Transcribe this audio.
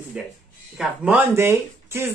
Tuesday. You have Monday, Tuesday.